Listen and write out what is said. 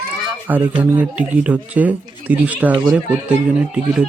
আর এখানকার টিকিট হচ্ছে 30 টাকা করে প্রত্যেকজনের টিকিট।